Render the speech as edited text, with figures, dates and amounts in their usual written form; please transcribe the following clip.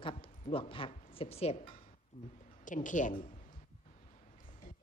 ครับ ลวกผักแซ่บๆ แข็งๆ